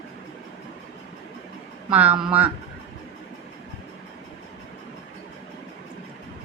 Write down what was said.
మా అమ్మ.